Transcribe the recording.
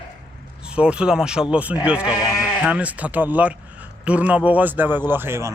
Sortu da maşallah olsun göz qabağında. Təmiz tatallar, durnaboğaz dəvəqulaq heyvanlar.